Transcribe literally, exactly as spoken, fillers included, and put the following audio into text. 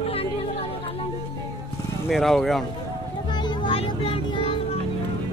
ہنیرا ہو گیا ہن۔